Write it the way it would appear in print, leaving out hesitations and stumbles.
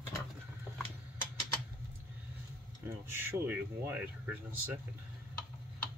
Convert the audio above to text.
I'll show you why it hurt in a second.